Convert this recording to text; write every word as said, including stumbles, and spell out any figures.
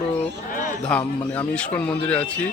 ধাম, মানে আমি ইস্কন মন্দিরে আছি।